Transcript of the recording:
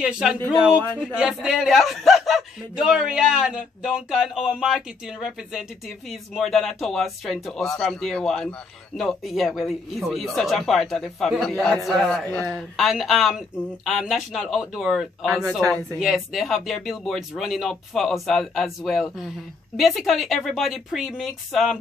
Group. Yes, Delia. Dorian Duncan, our marketing representative, he's more than a tower of strength to us from day one. No, yeah, well, he's such a part of the family as well. Yeah. And National Outdoor also, Advertising. Yes, they have their billboards running up for us as well. Basically, everybody pre-mix.